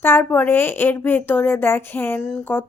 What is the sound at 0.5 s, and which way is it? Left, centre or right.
Speech, left.